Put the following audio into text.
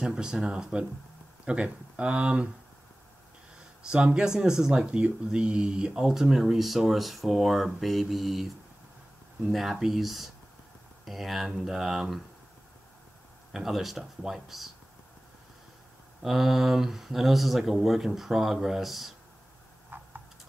10% off, but okay. So I'm guessing this is like the ultimate resource for baby nappies and other stuff, wipes. I know this is like a work in progress.